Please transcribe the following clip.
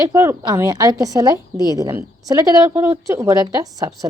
এরপর আমি আরেকটা সেলাই দিয়ে দিলাম। সেলাইটা দেওয়ার পর হচ্ছে উপরে একটা সাব সেলাই।